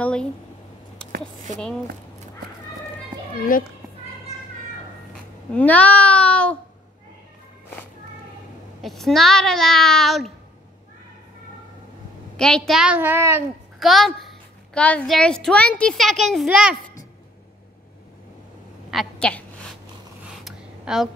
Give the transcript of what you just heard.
Just sitting. Look. No! It's not allowed. Okay, tell her come, because there's 20 seconds left. Okay.